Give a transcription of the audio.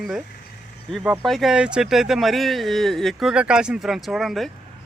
ఈ బొప్పాయికాయ చెట్టు అయితే మరీ ఎక్కువగా కాసింది ఫ్రెండ్స్, చూడండి.